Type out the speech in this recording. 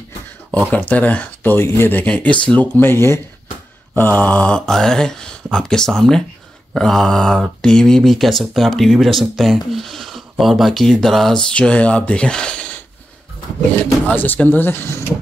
और करते रहें। तो ये देखें इस लुक में ये आया है आपके सामने। टीवी भी कह सकते हैं आप, टीवी भी रख सकते हैं। और बाकी दराज जो है आप देखें, ये दराज इसके अंदर से।